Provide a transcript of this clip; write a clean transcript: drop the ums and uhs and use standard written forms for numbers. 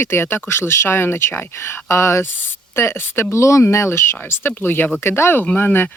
Я також лишаю на чай. Стебло не лишаю. Стебло я викидаю, в мене.